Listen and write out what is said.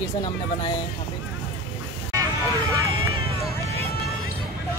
हमने बनाए हैं यहाँ पे।